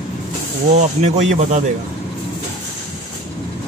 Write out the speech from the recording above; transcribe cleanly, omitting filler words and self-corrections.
वो अपने को ये बता देगा।